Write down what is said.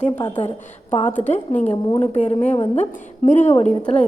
பார்த்தாரு. பார்த்துட்டு நீங்கள் 3 பேருமே வந்து மிருக வடிவத்தில்.